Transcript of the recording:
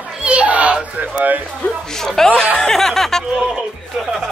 Yeah! That's it, mate. Oh.